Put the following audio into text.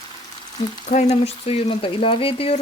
Kaynamış suyumu da ilave ediyorum.